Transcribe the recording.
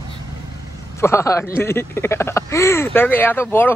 পাগলি, দেখো এত বড়।